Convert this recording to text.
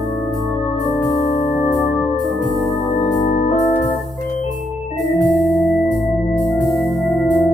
(no speech)